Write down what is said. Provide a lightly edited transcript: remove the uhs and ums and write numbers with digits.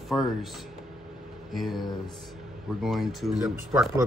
First is we're going to spark plug.